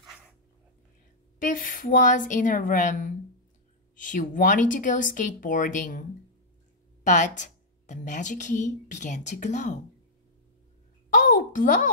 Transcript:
Biff was in her room. She wanted to go skateboarding, but the magic key began to glow. Oh, blow!